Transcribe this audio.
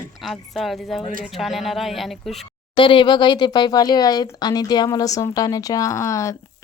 आजचा हळदीचा व्हिडिओ छान येणार आहे आणि खुश. तर हे बघा, इथे पाईप आले आहेत आणि ते आम्हाला सोमटाण्याच्या.